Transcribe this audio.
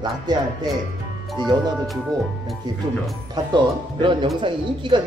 라떼한테 이제 연어도 주고 이렇게 좀 그렇죠. 봤던 그런 영상이 인기가.